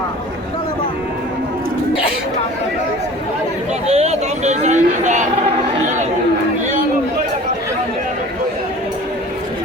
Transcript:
দাম বেশি।